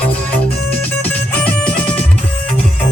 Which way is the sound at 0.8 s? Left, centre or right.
Centre.